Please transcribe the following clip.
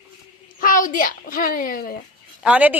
Phau dia, phau dia. Au ne di.